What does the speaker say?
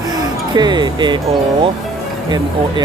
KAO NOM.